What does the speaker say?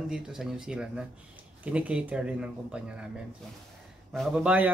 Dito sa New Zealand na kinikater rin ng kumpanya namin. So, mga kababayan,